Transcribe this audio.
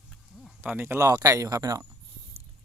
ตอนนี้ก็ล่อไก่อยู่ครับพี่น้อง